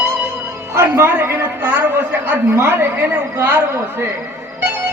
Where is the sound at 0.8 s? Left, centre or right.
Right.